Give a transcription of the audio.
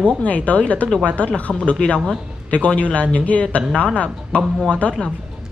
Ngày tới là tức là qua Tết là không có được đi đâu hết. Thì coi như là những cái tỉnh đó là bông hoa Tết là.